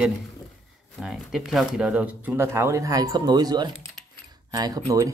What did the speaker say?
Đấy, tiếp theo thì đầu chúng ta tháo đến hai khớp nối giữa này. Hai khớp nối này.